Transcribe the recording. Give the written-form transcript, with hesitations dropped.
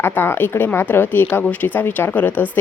आता इकडे मात्र ती एका गोष्टीचा विचार करत असते.